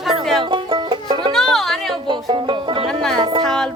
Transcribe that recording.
শোনো, আরে ও বউ শোনো, আমার না ছাওয়াল।